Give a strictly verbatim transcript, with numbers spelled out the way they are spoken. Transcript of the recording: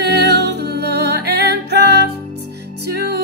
The law and prophets to.